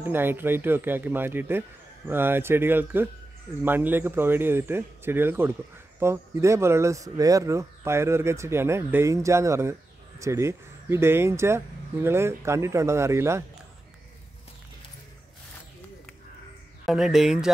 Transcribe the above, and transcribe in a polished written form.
നൈട്രേറ്റും ഒക്കെ ആക്കി മാറ്റിയിട്ട് ചെടികൾക്ക് മണ്ണിലേക്ക് പ്രൊവൈഡ് ചെയ്തിട്ട് ചെടികൾക്ക് കൊടുക്കും. അപ്പോൾ ഇതേപോലെയുള്ള വേറൊരു പയറുവർഗ്ഗ ചെടിയാണ് ഡെയിഞ്ച എന്ന് പറഞ്ഞ ചെടി. ഈ ഡെയിഞ്ച നിങ്ങൾ കണ്ടിട്ടുണ്ടോയെന്ന് അറിയില്ല. ആണ് ഡെയിഞ്ച.